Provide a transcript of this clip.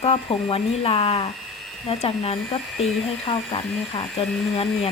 ก็ผงวานิลา แล้วจากนั้นก็ตีให้เข้ากันนี่ค่ะ จนเนื้อเนียน